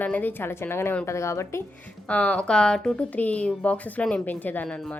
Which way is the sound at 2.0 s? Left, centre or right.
Centre.